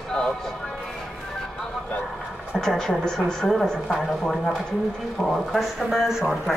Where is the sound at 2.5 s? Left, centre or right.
Centre.